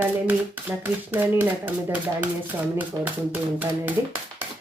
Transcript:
నా కృష్ణని, నా తమ్మిదొడ్డి ఆంజనేయ స్వామిని కోరుకుంటూ ఉంటానండి.